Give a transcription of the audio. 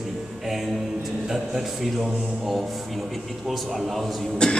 And that freedom of, you know, it also allows you.